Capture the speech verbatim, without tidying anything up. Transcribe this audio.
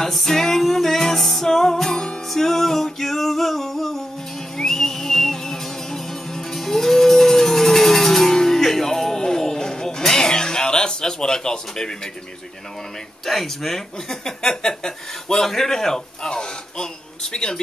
I sing this song to you. Yeah. Man, now that's that's what I call some baby making music, you know what I mean? Thanks, man. Well, I'm here to help. Oh, well, speaking of